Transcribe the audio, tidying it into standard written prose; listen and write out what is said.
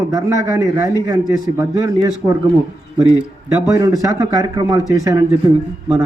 ధర్నా కానీ ర్యాలీ కానీ చేసి బద్వేలు నియోజకవర్గము మరి 72% కార్యక్రమాలు చేశానని చెప్పి మన.